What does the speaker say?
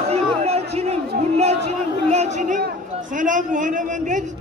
ሁላችንም ሁላችንም ሁላችንም ሰላም በሆነ መንገድ።